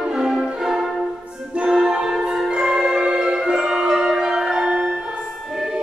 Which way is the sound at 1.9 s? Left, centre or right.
Centre.